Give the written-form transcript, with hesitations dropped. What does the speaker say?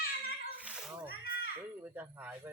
เอ้าเฮ้ยมันจะหายไป